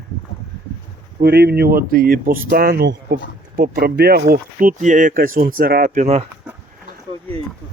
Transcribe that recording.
Порівнювати її по стану, по пробігу. Тут є якась вон царапина. Ну, то є і тут.